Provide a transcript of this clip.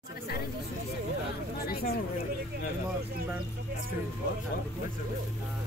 म environment student हो।